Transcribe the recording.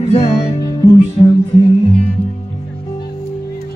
在不想听。